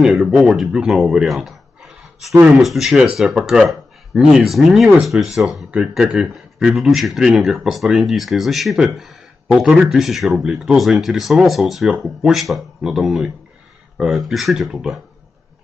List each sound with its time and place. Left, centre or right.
0.0 s speech: centre